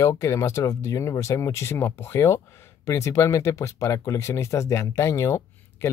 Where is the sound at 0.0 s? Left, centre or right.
Left.